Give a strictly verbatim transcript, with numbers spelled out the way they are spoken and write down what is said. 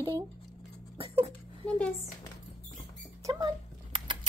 Eating. Nimbus. Come on.